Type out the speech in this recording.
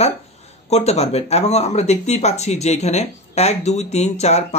করতে পারবেন। এবং আমরা দেখতেই পাচ্ছি যে এখানে 1 2 3 4 5।